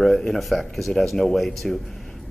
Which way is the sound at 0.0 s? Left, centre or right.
Centre.